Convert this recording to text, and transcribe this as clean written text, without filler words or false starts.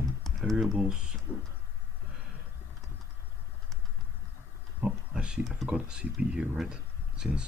Variables. Oh, I see, I forgot the CP here, right? Since